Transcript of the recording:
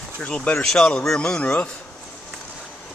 Here's a little better shot of the rear moonroof.